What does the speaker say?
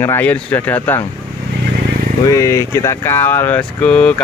Ngrayun sudah datang. Wih, kita kawal bosku.